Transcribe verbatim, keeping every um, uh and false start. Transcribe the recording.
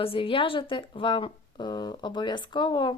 В'яжете, вам е, обов'язково.